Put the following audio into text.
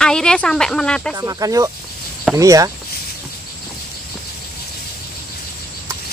Airnya sampai menetes ya. Kita makan yuk. Ini ya.